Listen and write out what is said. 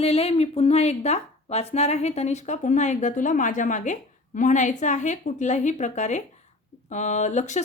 आहे. मी पुन्हा एकदा वाचणार आहे. तनिष्का, पुन्हा एकदा तुला माझ्या मागे म्हणायचं आहे. कुठल्याही प्रकारे लक्ष.